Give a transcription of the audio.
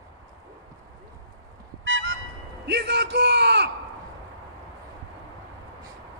いざこ。